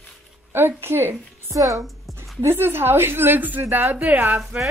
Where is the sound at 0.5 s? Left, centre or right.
Right.